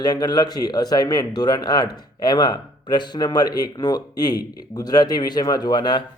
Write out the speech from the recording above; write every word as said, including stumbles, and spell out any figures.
મૂલ્યાંકનલક્ષી assignment ધોરણ આઠ, એમાં પ્રશ્ન નંબર એકનો ઈ ગુજરાતી વિષયમાં જોવાના.